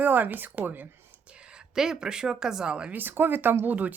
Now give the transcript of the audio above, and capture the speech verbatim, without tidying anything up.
Військові. Те, про що я казала, військові там будуть.